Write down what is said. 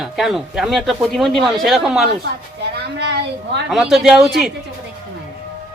কেন? আমি একটা প্রতিবন্ধী মানুষ, এরকম মানুষ, আমার তো দেওয়া উচিত। চোখে দেখতে পাই না।